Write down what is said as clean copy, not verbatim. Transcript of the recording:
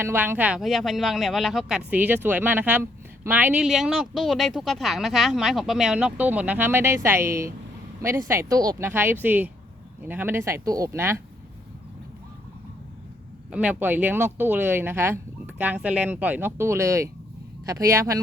นวังค่ะพญาพันวังเนี่ยเวลาเขากัดสีจะสวยมากนะคะ ไม้นี้เลี้ยงนอกตู้ได้ทุกกระถางนะคะ ไม้ของป้าแมวนอกตู้หมดนะคะ ไม่ได้ใส่ตู้อบนะคะ FC นี่นะคะ ไม่ได้ใส่ตู้อบนะ ป้าแมวปล่อยเลี้ยงนอกตู้เลยนะคะ กลางสแลนปล่อยนอกตู้เลย ค่ะพญาพัน